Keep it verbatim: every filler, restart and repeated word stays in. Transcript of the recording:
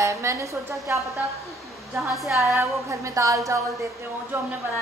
मैंने सोचा क्या पता जहाँ से आया है वो घर में दाल चावल देते हो, जो हमने बनाया।